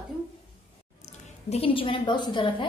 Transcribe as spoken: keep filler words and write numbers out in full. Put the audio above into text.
देखिए नीचे मैंने ब्लाउज सीधा रखा है।